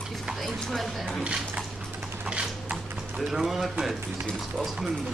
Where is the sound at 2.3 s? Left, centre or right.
Centre.